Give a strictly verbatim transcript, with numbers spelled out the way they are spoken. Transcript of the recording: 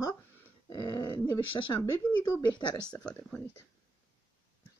نوشتش هم ببینید و بهتر استفاده کنید.